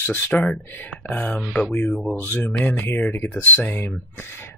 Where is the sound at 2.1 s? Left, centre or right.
Left.